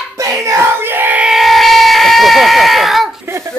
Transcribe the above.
Happy New Year!